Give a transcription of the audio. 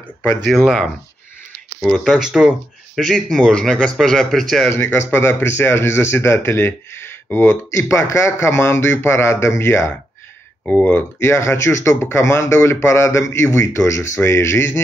По делам. Вот, так что жить можно, госпожа присяжный, господа присяжные заседатели. Вот. И пока командую парадом я. Вот. Я хочу, чтобы командовали парадом и вы тоже в своей жизни.